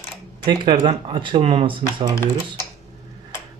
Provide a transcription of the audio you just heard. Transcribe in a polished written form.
Tekrardan açılmamasını sağlıyoruz.